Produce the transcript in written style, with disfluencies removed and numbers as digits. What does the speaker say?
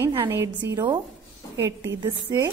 And 8 0 80. This way.